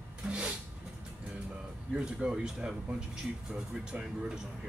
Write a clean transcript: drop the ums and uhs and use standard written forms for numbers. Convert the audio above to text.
And years ago, I used to have a bunch of cheap grid tie inverters on here.